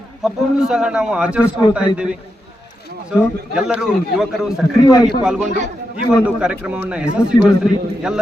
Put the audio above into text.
ಹಬ್ಬವನ್ನು ಸಹ ನಾವು ಆಚರಿಸ್ಕೊಳ್ತಾ ಇದ್ದೇವೆ. ಸೊ ಎಲ್ಲರೂ ಯುವಕರು ಸಕ್ರಿಯವಾಗಿ ಪಾಲ್ಗೊಂಡು ಈ ಒಂದು ಕಾರ್ಯಕ್ರಮವನ್ನು ಯಶಸ್ವಿಗೊಳಿಸ್ರಿ ಎಲ್ಲ.